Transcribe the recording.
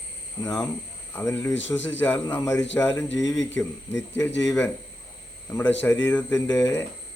നാം അവനിൽ വിശ്വസിച്ചാൽ നാം മരിച്ചാലും ജീവിക്കും. നിത്യജീവൻ. നമ്മുടെ ശരീരത്തിന്റെ